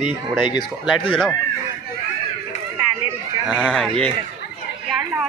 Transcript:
उड़ाएगी इसको। लाइट तो जलाओ। हाँ ये।